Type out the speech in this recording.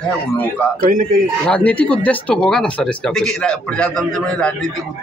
है उन लोगों का। कहीं ना कहीं राजनीतिक उद्देश्य तो होगा ना सर इसका। देखिए, प्रजातंत्र में राजनीतिक।